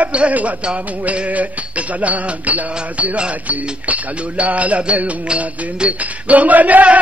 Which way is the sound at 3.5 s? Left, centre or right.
Right.